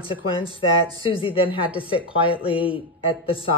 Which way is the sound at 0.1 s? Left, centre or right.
Centre.